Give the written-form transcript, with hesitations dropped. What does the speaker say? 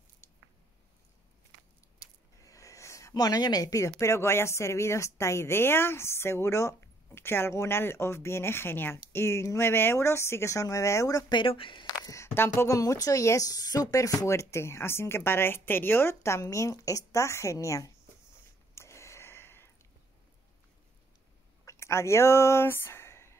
Bueno, yo me despido. Espero que os haya servido esta idea. Seguro que alguna os viene genial. Y 9 euros, sí que son 9 euros, pero tampoco es mucho y es súper fuerte. Así que para exterior también está genial. Adiós.